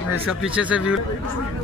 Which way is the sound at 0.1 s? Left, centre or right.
Centre.